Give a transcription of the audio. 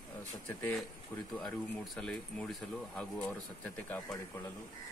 ಸ್ವಚ್ಛತೆ ಕುರಿತು ಅರಿವು ಮೂಡಿಸಲು ಹಾಗೂ ಅವರ ಸ್ವಚ್ಛತೆ ಕಾಪಾಡಿಕೊಳ್ಳಲು.